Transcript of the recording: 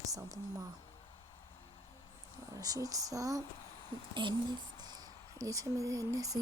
Savunma. Rashica. Enes geçemedi. Enes.